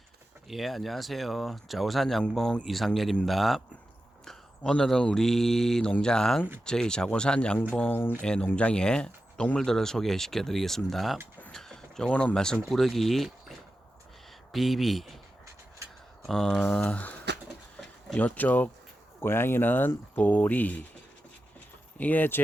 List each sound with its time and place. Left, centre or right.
0.4 s speech: centre
4.3 s speech: centre
7.9 s speech: left
8.2 s speech: centre
11.5 s a sound: centre
12.6 s speech: centre
14.5 s speech: centre
16.2 s speech: centre
16.7 s speech: centre
18.2 s speech: left
19.2 s speech: left
21.9 s speech: left